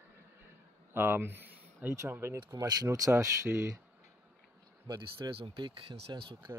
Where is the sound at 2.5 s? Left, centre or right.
Right.